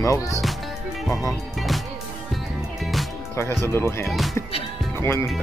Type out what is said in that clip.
Elvis. Uh-huh. Clark has a little hand. When